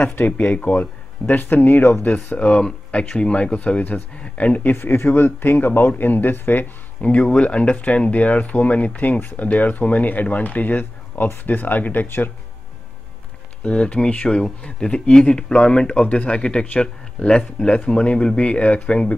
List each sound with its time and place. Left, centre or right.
0.0 s speech: left
1.2 s speech: left
2.2 s speech: left
4.6 s speech: left
13.7 s speech: left